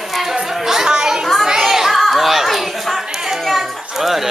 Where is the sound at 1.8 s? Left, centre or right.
Centre.